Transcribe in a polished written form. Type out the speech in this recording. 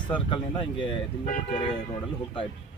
ಸರ್ಕಲ್ನಿಂದ ಹಿಂಗೆ ತಿಮ್ಲಾಪುರ ಕೆರೆ ರೋಡಲ್ಲಿ ಹೋಗ್ತಾ ಇದ್ವಿ.